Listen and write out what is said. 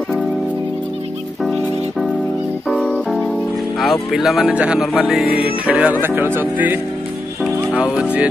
ଆଉ ପିଲାମାନେ ଯାହା ନର୍ମାଲି ଖେଳିବା କଥା ଖେଳୁଛନ୍ତି, ଆଉ ଯିଏ।